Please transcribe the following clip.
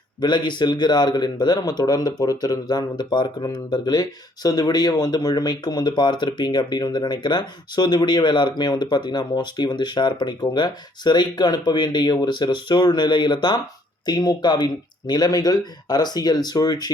விலகி செல்கிறார்கள் என்பதை நம்ம தொடர்ந்து பொறுத்திருந்து தான் வந்து பார்க்கணும் நண்பர்களே. ஸோ இந்த வீடியோவை வந்து முழுமைக்கும் வந்து பார்த்துருப்பீங்க அப்படின்னு வந்து நினைக்கிறேன். ஸோ இந்த வீடியோவை எல்லாருக்குமே வந்து பார்த்தீங்கன்னா மோஸ்ட்லி வந்து ஷேர் பண்ணிக்கோங்க. சிறைக்கு அனுப்ப வேண்டிய ஒரு சில சூழ்நிலையில தான் திமுகவின் நிலைமைகள், அரசியல் சூழ்ச்சி.